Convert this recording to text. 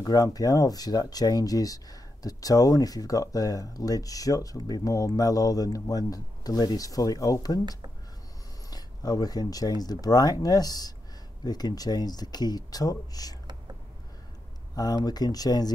Grand piano. Obviously that changes the tone. If you've got the lid shut, it will be more mellow than when the lid is fully opened. We can change the brightness, we can change the key touch, and we can change the